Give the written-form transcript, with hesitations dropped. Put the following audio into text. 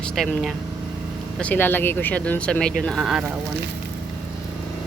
Stem niya. Tapos ilalagay ko siya dun sa medyo naaarawan.